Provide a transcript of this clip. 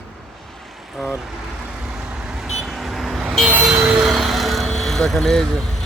আর দেখেন এই যে।